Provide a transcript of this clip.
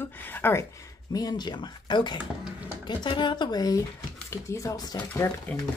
All right, me and Jim. Okay, get that out of the way. Let's get these all stacked up and